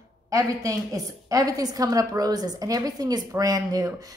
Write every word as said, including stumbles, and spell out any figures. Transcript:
Everything is, everything's coming up roses and everything is brand new.